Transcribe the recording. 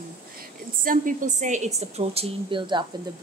Some people say it's the protein build up in the